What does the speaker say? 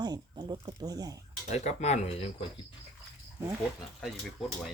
ปลารดก็ตัวใหญ่ ไปกลับมาหน่อยยังค่อยคิด ปลดนะ ใครจะไปปลดไหว